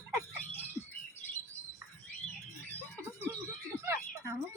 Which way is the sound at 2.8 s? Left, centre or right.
Left.